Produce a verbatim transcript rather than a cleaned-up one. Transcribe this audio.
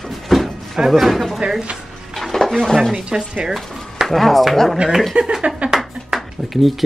I've got a couple hairs. You don't have any chest hair. That Ow, that one hurt. Like an E K.